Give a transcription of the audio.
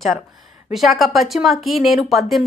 విశాఖ పశ్చిమకి నేను 18